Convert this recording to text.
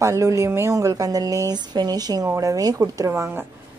பல்லுலேயுமே உங்களுக்கு அந்த லேஸ் ஃபினிஷிங்கோடவே கொடுத்துருவாங்க.